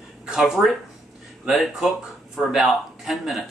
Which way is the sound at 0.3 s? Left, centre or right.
Centre.